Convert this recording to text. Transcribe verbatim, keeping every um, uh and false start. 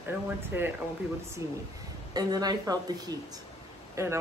I don't want it. I want people to see me. And then I felt the heat. And I